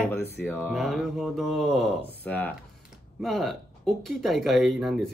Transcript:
ですよ。なるほど。さあ、まあ大きい大会なんです。